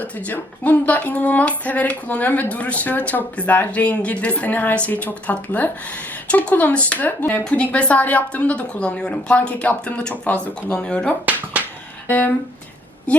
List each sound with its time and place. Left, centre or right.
0.3 s speech: left
11.6 s music: centre
12.0 s speech: left